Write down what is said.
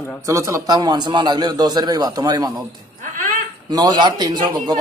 चलो चलो, तब मान सम्मान अगले 200 रुपये की बात तुम्हारी मानो। 9300 बग्गो।